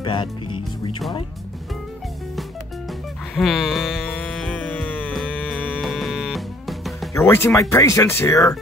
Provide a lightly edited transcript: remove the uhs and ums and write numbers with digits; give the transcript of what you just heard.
Bad Piggies retry? You're wasting my patience here!